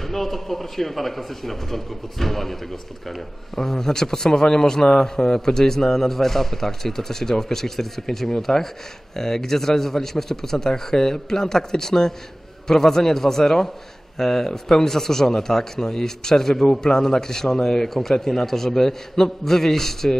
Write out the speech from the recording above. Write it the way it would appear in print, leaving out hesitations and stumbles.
No to poprosimy pana klasycznie na początku o podsumowanie tego spotkania. Znaczy podsumowanie można podzielić na dwa etapy, tak? Czyli to, co się działo w pierwszych 45 minutach, gdzie zrealizowaliśmy w 100% plan taktyczny, prowadzenie 2-0, w pełni zasłużone, tak? No i w przerwie był plan nakreślony konkretnie na to, żeby no, wywieźć